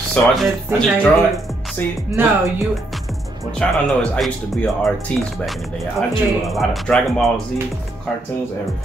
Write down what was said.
So I just draw it. See? No, you. What y'all don't know is I used to be an artiste back in the day. I drew a lot of Dragon Ball Z cartoons, everything.